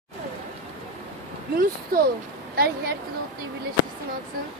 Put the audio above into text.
Yunus tutalım. Herkes oltayı birleştirsin atsın.